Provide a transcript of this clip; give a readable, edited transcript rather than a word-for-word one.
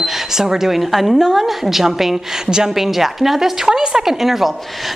So we're doing a non-jumping jumping jack. Now this 20-second interval,